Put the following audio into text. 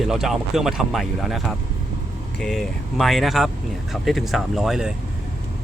ดี๋ยวเราจะเอาเครื่องมาทำใหม่อยู่แล้วนะครับ โอเค ไมล์นะครับเนี่ยขับได้ถึง 300 เลย